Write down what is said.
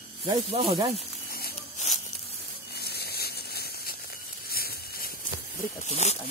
Guys, bawah guys. Break atau break.